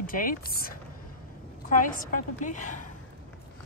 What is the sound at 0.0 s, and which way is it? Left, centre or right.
Speech, left.